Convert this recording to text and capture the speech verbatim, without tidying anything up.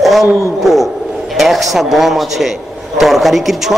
অল্প একসা গম আছে, তরকারি কিছু।